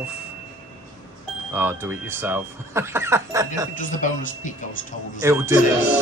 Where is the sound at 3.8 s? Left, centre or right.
Left.